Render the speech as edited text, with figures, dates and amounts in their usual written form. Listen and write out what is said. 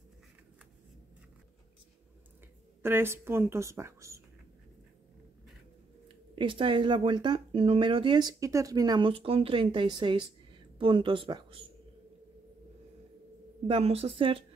3 puntos bajos. Esta es la vuelta número 10 y terminamos con 36 puntos bajos. Vamos a hacer